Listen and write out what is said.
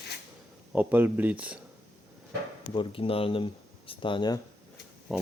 Opel Blitz w oryginalnym stanie. O,